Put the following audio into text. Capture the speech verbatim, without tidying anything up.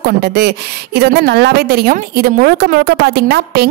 கொண்டது. இது வந்து நல்லாவே தெரியும். இது முழுக்க முழுக்க பார்த்தீங்கன்னா பெண்.